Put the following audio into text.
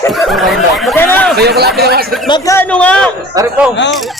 Magkano? Sa'yo ko lang binawasan. Magkano nga? Ari po.